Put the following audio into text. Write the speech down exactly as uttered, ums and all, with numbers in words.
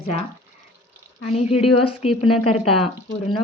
जा आणि video skip न करता पूर्ण.